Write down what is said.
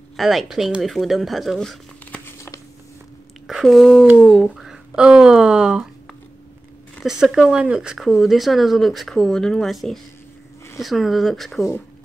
I like playing with wooden puzzles. Cool. Oh, the circle one looks cool. This one also looks cool. I don't know what's this. This one also looks cool.